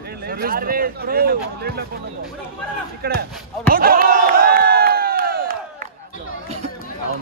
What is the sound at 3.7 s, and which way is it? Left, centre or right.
Crowd, right.